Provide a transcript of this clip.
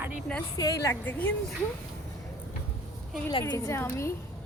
না সেই লাগছে কিন্তু, হেভি লাগছে। যে আমি।